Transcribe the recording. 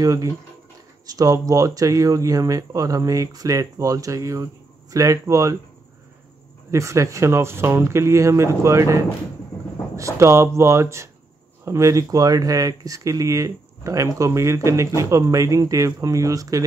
होगी, stop watch चाहिए होगी हमें, और हमें एक फ्लैट वॉल चाहिए होगी। Flat wall reflection of sound के लिए हमें रिक्वायर्ड है। स्टॉप वॉच हमें रिक्वायर्ड है किसके लिए? टाइम को मेजर करने के लिए। और मेजरिंग टेप हम यूज़ करें।